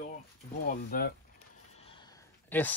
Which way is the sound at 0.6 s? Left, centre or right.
Left.